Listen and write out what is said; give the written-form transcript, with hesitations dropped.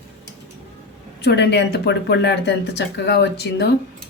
చూడండి ఎంత పొడి పొడిలాడితే ఎంత చక్కగా వచ్చిందో.